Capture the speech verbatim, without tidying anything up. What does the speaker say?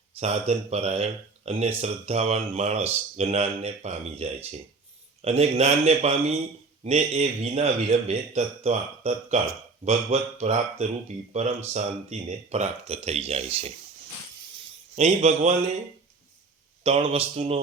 સાધન પરાયણ અને શ્રદ્ધાવાન માણસ જ્ઞાનને પામી જાય છે અને જ્ઞાનને પામીને એ વિના વિલંબે તત્વા તત્કાળ ભગવત પ્રાપ્ત રૂપી પરમ શાંતિને પ્રાપ્ત થઈ જાય છે. અહીં ભગવાને ત્રણ વસ્તુનો.